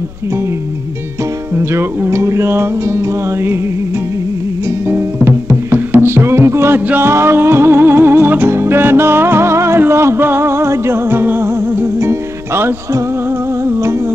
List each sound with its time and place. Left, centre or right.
1.5 s music: right
4.6 s music: right